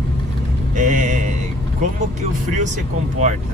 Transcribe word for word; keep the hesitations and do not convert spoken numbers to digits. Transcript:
É, como que o frio se comporta?